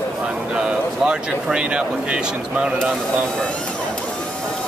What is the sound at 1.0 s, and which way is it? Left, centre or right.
Speech, centre.